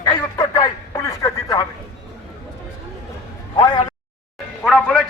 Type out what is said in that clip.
এই উত্তরটাই পুলিশকে দিতে হবে। হয় ওরা বলেছে।